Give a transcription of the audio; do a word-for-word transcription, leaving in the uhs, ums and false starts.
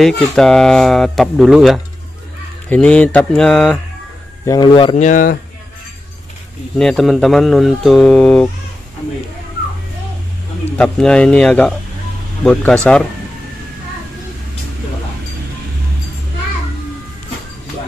Kita tap dulu ya. Ini tapnya yang luarnya ini ya teman-teman, untuk tapnya ini agak buat kasar.